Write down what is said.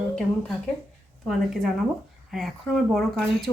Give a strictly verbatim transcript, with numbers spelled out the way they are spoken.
কেমন থাকে তোমাদেরকে জানাবো। আর এখন আমার বড় কাজ হচ্ছে।